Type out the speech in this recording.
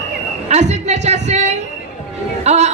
A signature sing our.